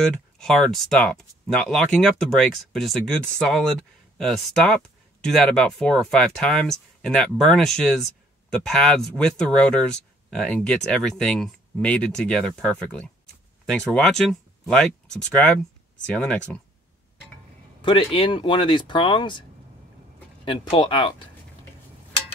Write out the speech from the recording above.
Good hard stop. Not locking up the brakes, but just a good solid stop. Do that about 4 or 5 times, and that burnishes the pads with the rotors and gets everything mated together perfectly. Thanks for watching. Like, subscribe. See you on the next one. Put it in one of these prongs and pull out.